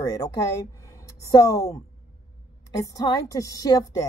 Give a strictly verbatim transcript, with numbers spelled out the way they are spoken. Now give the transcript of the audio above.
Okay? So it's time to shift that.